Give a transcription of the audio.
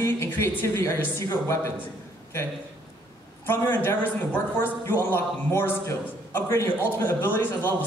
And creativity are your secret weapons. Okay? From your endeavors in the workforce, you will unlock more skills, upgrading your ultimate abilities as level.